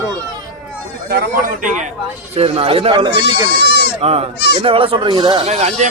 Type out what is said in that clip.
தரமான குட்டிங்க. சரிண்ணா, என்ன விலை? வெள்ளிக்கண்ணு. என்ன விலை சொல்கிறீங்க இதை? இது 5.